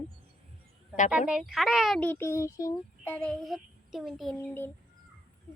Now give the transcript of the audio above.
তারপর? তাদের খাড়া ডিটি সিং তাদের হেট্টি মিটিন দিন।